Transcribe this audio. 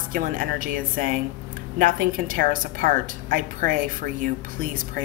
Masculine energy is saying, nothing can tear us apart. I pray for you. Please pray.